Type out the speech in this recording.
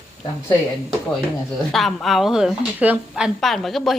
ตำใส่อันก้อยเนื้อเสือ ตำเอาเหอะเครื่องอันปั่นมันก็บ่